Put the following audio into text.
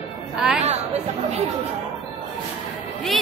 Ay.